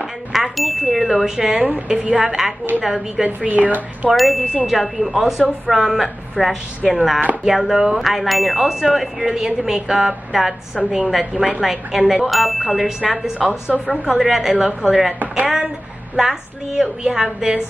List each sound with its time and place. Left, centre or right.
0.0 s speech: centre
1.9 s a woman's voice: right
2.2 s ding: centre
3.3 s a woman's voice: right
4.1 s speech: centre
7.4 s ding: centre
11.6 s speech: centre
13.1 s ding: centre
13.7 s speech: centre
14.5 s ding: centre
15.4 s ding: centre